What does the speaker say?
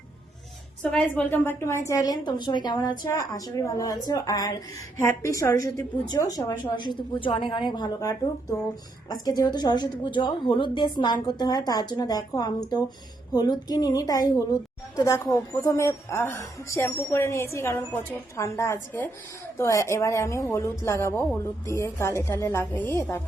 So guys, welcome back to my channel. তোমরা সবাই কেমন আছো? আশা করি ভালো আছো। আর হ্যাপি সরস্বতী পুজো। সবাই সরস্বতী পুজো অনেক অনেক ভালো কাটুক। তো আজকে যেহেতু সরস্বতী পুজো, হলুদ দিয়ে স্নান করতে হয়, তার জন্য দেখো আমি তো হলুদ কিনিনি, তাই হলুদ তো দেখো প্রথমে শ্যাম্পু করে নিয়েছি, কারণ প্রচুর ঠান্ডা আজকে। তো এবারে আমি হলুদ লাগাবো, হলুদ দিয়ে গালে টালে লাগিয়ে তারপর।